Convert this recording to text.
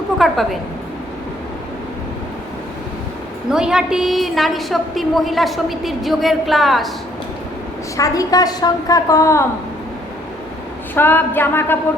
উপকার পাবেন। নৈহাটি নারী শক্তি মহিলা সমিতির যোগের ক্লাস, সাধিকার সংখ্যা কম, সব জামা কাপড়।